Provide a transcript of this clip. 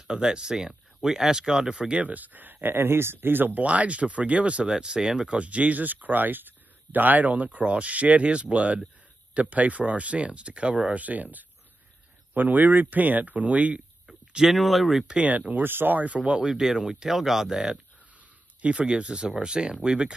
Of that sin. We ask God to forgive us. And he's obliged to forgive us of that sin because Jesus Christ died on the cross, shed his blood to pay for our sins, to cover our sins. When we repent, when we genuinely repent and we're sorry for what we did and we tell God that, he forgives us of our sin. We become